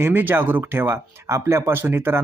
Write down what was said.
नेहमी जागरूक ठेवा. आपल्यापासून इतरांना.